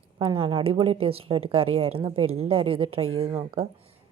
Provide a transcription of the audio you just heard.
അപ്പം നല്ല അടിപൊളി ടേസ്റ്റുള്ളൊരു കറിയായിരുന്നു. അപ്പോൾ എല്ലാവരും ഇത് ട്രൈ ചെയ്ത് നോക്കുക.